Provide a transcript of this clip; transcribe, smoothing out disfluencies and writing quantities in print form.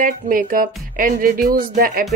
Set makeup and reduce the